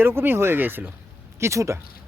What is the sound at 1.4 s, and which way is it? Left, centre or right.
Speech, right.